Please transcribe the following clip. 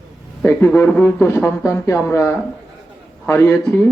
একটি গর্বিত সন্তানকে আমরা হারিয়েছি।